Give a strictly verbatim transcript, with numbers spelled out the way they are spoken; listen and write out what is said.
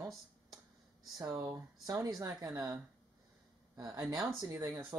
So Sony's not gonna uh, announce anything.